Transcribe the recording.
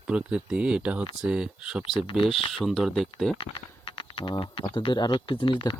প্রকৃতি, এটা হচ্ছে সবচেয়ে বেশ সুন্দর দেখতে। আপনাদের আরো একটি জিনিস দেখা।